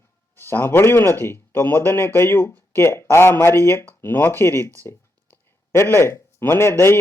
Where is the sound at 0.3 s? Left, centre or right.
Left.